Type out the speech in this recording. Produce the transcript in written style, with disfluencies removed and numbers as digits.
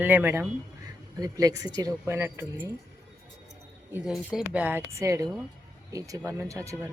Madam, అది flexi చిరిగిపోయినట్టుంది. ఇదైతే back side, ఈ చివరి నుంచి ఆ చివరి.